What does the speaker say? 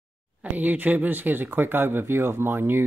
Hey YouTubers, here's a quick overview of my new